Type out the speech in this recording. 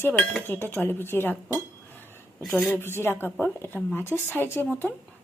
এবার একটু এটা জলে ভিজিয়ে রাখবো। জলে ভিজিয়ে রাখার পর এটা মাছের সাইজের মতন।